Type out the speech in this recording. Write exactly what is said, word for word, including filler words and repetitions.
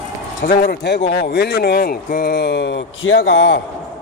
자전거를 대고 웰리는 그 기아가.